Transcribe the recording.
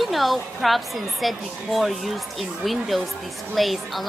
You know, props and set decor used in windows displays.